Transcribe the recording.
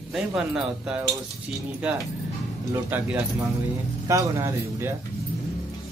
नहीं बनना होता है वो चीनी का लोटा गिलास मांग रही है। क्या बना रही है गुड़िया?